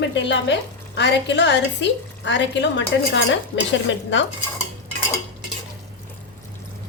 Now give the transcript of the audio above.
எல்லாமே 1/2 கிலோ அரிசி 1/2 kilo மட்டனுக்கான measurement தான்.